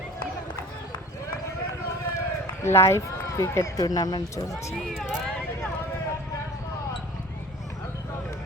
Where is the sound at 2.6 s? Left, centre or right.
Left.